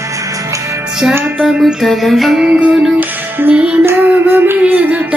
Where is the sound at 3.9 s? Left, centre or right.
Right.